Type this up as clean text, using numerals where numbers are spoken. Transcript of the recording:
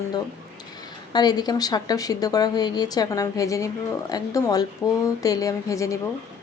আর এদিকে আমার শাকটাও সিদ্ধ করা হয়ে গিয়েছে, এখন আমি ভেজে নিব। একদম অল্প তেলে আমি ভেজে নিব।